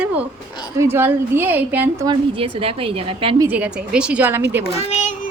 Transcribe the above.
দেবো? তুমি জল দিয়ে এই প্যান্ট তোমার ভিজিয়েছো, দেখো এই জায়গায় প্যান্ট ভিজে গেছে, বেশি জল আমি দেবো না।